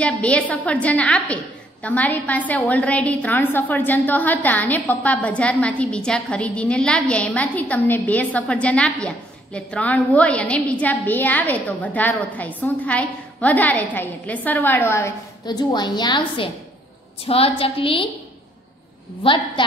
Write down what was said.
બે સફરજન આપે. તમારી પાસે ઓલરેડી 3 સફરજન તો હતા અને પપ્પા બજારમાંથી બીજા ખરીદીને લાવ્યા, એમાંથી તમને 2 સફરજન આપ્યા, એટલે 3 હોય અને બીજા 2 આવે તો વધારો થાય. શું થાય? વધારે થાય, એટલે સરવાળો આવે. તો જુઓ અહીંયા આવશે 6 ચકલી વત્તા.